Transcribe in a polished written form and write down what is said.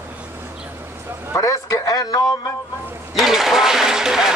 Presque un homme, une femme, un.